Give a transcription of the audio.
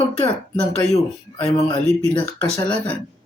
Sapagkat nang kayo ay mga alipin ng kasalanan,